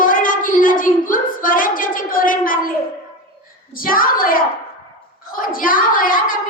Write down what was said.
तोरणा किल्ला जिंकून स्वराज्याचे तोरण बांधले. ज्या वयात आम्ही.